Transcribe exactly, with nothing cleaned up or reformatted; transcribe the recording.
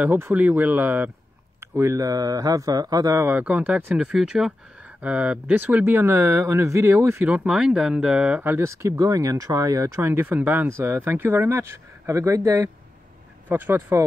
Hopefully we'll uh, we'll uh, have uh, other uh, contacts in the future. Uh, this will be on a, on a video if you don't mind, and uh, I'll just keep going and try uh, trying different bands. Uh, thank you very much. Have a great day. Foxtrot four.